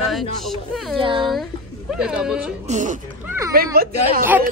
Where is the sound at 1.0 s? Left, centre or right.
Centre.